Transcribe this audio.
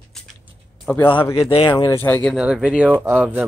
Hope you all have a good day. I'm going to try to get another video of the